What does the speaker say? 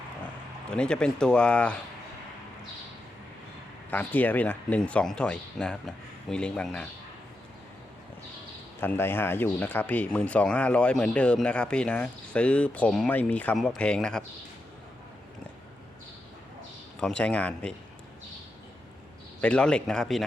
ตัวนี้จะเป็นตัว3เกียร์พี่นะ1 2ถอยนะครับนะมุยเล้งบางนา ท่านใดหาอยู่นะครับพี่12,500เหมือนเดิมนะครับพี่นะ ซื้อผมไม่มีคำว่าแพงนะครับ พร้อมใช้งานพี่ เป็นล้อเหล็กนะครับพี่นะ